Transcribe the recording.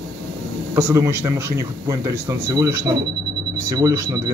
В посудомоечной машине Hotpoint Ariston всего лишь на